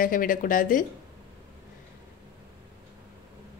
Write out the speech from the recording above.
வேக விடக்கூடாது.